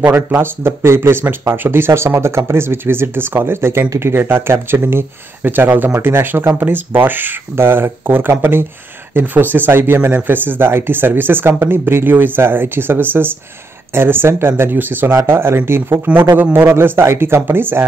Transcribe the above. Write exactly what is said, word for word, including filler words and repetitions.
Important parts, the pay placements part. So these are some of the companies which visit this college, like N T T Data, Capgemini, which are all the multinational companies, Bosch, the core company, Infosys, I B M and Mphasis, the I T services company, Brillio is the I T services, Aricent, and then U C Sonata, L and T Info, more or, more or less the I T companies.